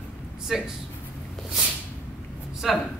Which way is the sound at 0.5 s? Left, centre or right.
Centre.